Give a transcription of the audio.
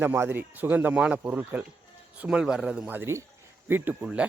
இந்த மாதிரி சுகந்தமான பொருட்கள் சுமல் வர்றது மாதிரி வீட்டுக்குள்ளே.